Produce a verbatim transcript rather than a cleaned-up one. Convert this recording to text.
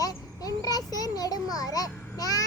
நின்ற சீர் நெடுமாறன்.